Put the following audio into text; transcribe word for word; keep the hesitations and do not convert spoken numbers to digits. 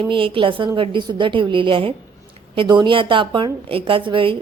मी एक लसण गड्डीसुद्धा ठेवलेली आहे. हे दोन्ही आता आपण एकाच वेळी.